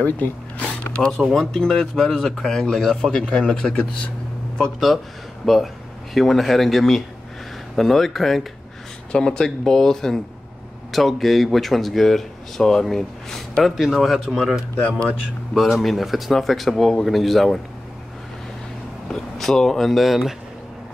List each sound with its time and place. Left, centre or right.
0.0 s speech: left
0.9 s a man's voice: centre
4.7 s speech: centre
9.1 s a man's voice: centre
14.9 s speech: left
15.5 s speech: centre
19.0 s speech: centre